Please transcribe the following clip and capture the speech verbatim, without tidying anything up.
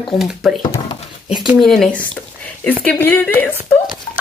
Compré. Es que miren esto. Es que miren esto.